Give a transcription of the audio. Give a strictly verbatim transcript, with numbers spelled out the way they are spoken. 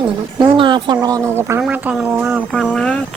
மீன ராசி அன்பர்களே, இன்னைக்கு பணமாற்றங்கள்லாம் இருக்கும். எல்லாம்.